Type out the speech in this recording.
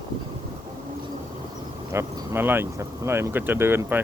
ครับมาไล่ครับไล่มันก็จะเดินไป